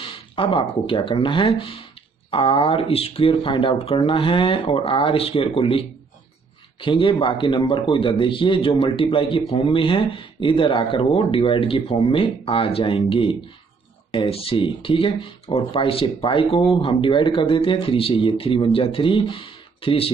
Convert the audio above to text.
अब आपको क्या करना है, are square find out करना है और are square को लिखेंगे, बाकी नंबर को इधर देखिए जो मल्टीप्लाई की फॉर्म में है इधर आकर वो डिवाइड की फॉर्म में आ जाएंगे ऐसे, ठीक है। और पाई से पाई को हम डिवाइड कर देते हैं, 3 से ये 3 1 जा 3, 3।